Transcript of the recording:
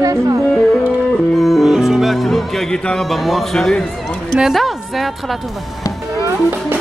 אני לא שומע כלום כי הגיטרה במוח שלי. נהדר, זה התחלה טובה.